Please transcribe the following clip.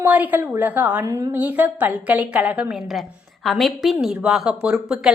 குமாரிகள் உலக ஆன்மீக பல்கலைக்கழகம் என்ற அமைப்பின் நிர்வாக பொறுப்புகளை.